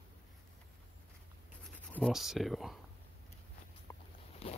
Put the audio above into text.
Масиву.